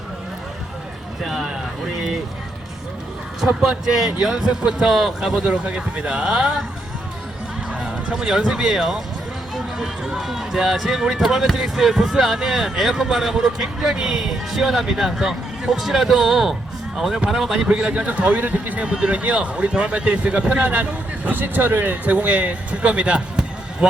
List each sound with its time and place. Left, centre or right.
1.2 s speech: centre
2.0 s a sound: centre
3.4 s a man's voice: centre
7.7 s speech: centre
17.7 s a man's voice: centre
21.2 s a man's voice: right